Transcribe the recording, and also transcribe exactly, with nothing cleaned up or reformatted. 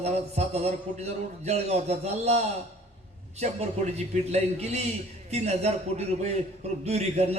सात हजार कोटीचा रोड जळगावचा चालला, शंभर कोटीची पीठ लाईन केली, तीन हजार कोटी रुपये दुरी करणार.